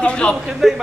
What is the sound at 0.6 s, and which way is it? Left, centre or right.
Speech, centre.